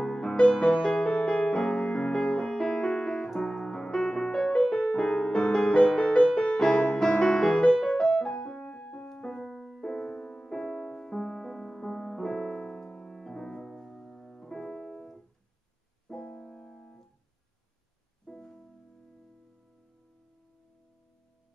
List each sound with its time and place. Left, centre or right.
0.0 s music: centre; by 9.1 s left
9.1 s music: centre
9.4 s music: centre
9.8 s music: centre
16.1 s keyboard: centre
18.2 s music: centre